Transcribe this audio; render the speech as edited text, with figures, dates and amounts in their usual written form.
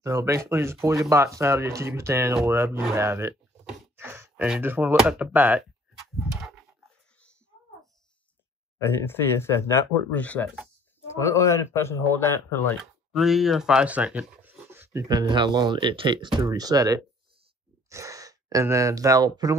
So basically, just pull your box out of your TV stand or wherever you have it. And you just want to look at the back. As you can see, it says network reset. So go ahead and press and hold that for like 3 or 5 seconds, depending on how long it takes to reset it. And then that'll pretty